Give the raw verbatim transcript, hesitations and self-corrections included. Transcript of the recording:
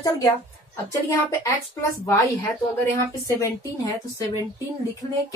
चल गया। अब चलिए यहाँ पे x plus Y है, तो अगर यहाँ पे सेवनटीन है तो सेवनटीन लिख लें।